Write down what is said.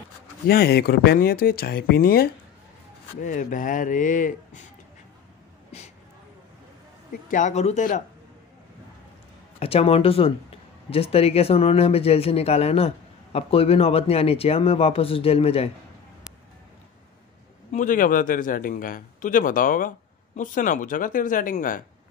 यहाँ 1 रुपया नहीं है तो ये चाय पीनी है। बे बहरे, ये क्या करूँ तेरा। अच्छा मोंटू सुन, जिस तरीके से उन्होंने हमें जेल से निकाला है ना, अब कोई भी नौबत नहीं आनी चाहिए हमें वापस उस जेल में जाए। मुझे क्या पता तेरी सेटिंग का है, तुझे पता होगा, मुझसे ना पूछा कर तेरी सेटिंग का है।